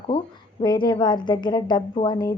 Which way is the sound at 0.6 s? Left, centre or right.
Centre.